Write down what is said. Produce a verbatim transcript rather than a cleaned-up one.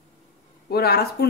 ஒரு அரை ஸ்பூன்.